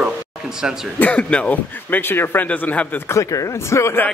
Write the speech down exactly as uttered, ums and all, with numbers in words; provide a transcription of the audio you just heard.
A fucking sensor. No. Make sure your friend doesn't have the clicker. So it